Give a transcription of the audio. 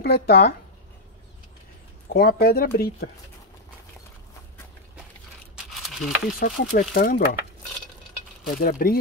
Completar com a pedra brita. Vem aqui só completando, ó. Pedra brita.